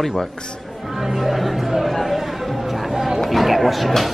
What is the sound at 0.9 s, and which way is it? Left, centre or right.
Chatter, centre.